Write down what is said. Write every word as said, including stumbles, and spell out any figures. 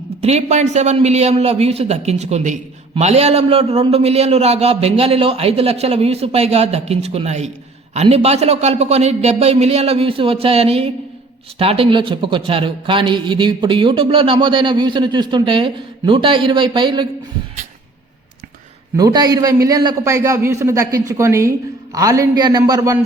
Three point seven మిలియన్ల views దక్కించుకుంది. మలయాళంలో రెండు మిలియన్లు రాగా, బెంగాలీలో ఐదు లక్షల వ్యూస్ పైగా దక్కించుకున్నాయి. అన్ని భాషలో కలుపుకొని డెబ్బై మిలియన్ల వ్యూస్ వచ్చాయని స్టార్టింగ్లో చెప్పుకొచ్చారు. కానీ ఇది ఇప్పుడు యూట్యూబ్లో నమోదైన వ్యూస్ను చూస్తుంటే నూట ఇరవై పై నూట ఇరవై మిలియన్లకు పైగా వ్యూస్ను దక్కించుకొని all India number one.